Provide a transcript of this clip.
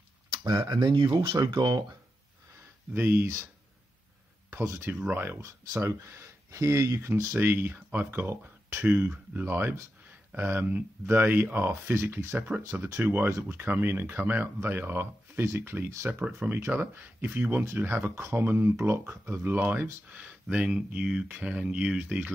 And then you've also got these positive rails. So here you can see I've got two lives. They are physically separate, so the two wires that would come in and come out, they are physically separate from each other. If you wanted to have a common block of lives, then you can use these.